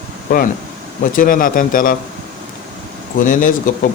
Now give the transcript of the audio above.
पण मच्छिंद्रनाथाने त्याला खुणेनेच गप्प.